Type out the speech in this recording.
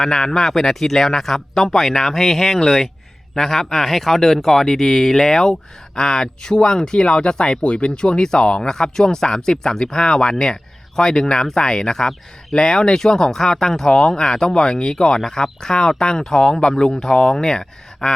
มานานมากเป็นอาทิตย์แล้วนะครับ ต้องปล่อยน้ำให้แห้งเลยนะครับให้เขาเดินกอดีๆ แล้ว ช่วงที่เราจะใส่ปุ๋ยเป็นช่วงที่2นะครับช่วง 30-35 วันเนี่ยค่อยดึงน้ำใส่นะครับ แล้วในช่วงของข้าวตั้งท้องต้องบอกอย่างนี้ก่อนนะครับ ข้าวตั้งท้องบำรุงท้องเนี่ย